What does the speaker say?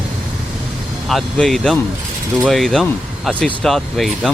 அத்வைதம், துவைதம், அசிஷ்டாத்வைதம்.